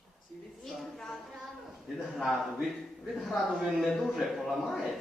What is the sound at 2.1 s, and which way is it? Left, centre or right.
A man's voice, centre.